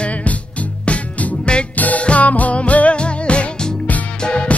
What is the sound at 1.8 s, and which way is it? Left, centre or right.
Music, left.